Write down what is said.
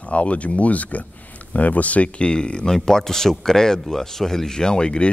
Aula de música, né? Você que não importa o seu credo, a sua religião, a igreja.